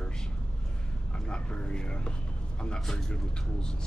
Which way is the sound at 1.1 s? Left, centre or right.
Centre.